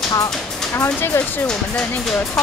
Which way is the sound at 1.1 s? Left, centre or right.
Left.